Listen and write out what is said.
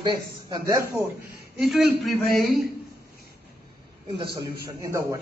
Base, and therefore it will prevail in the solution, in the water.